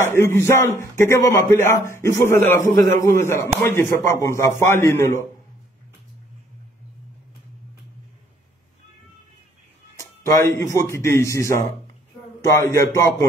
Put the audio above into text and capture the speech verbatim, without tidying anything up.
Genre, quelqu'un va m'appeler, ah, il faut faire ça là, il faut faire ça, il faut faire ça là. Moi, je ne fais pas comme ça. Faut aller là. Toi, il faut quitter ici, ça. Toi, il y a toi.